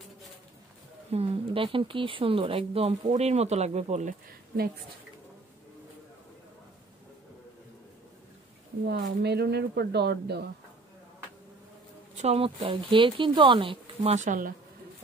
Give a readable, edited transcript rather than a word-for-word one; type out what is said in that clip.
দেখেন কি সুন্দর, একদম পরীর মতো লাগবে পরলে। নেক্সট, ওয়াও, মেরুনের উপর ডট দেওয়া, চমৎকার। ঘের কিন্তু অনেক, মাশাআল্লাহ।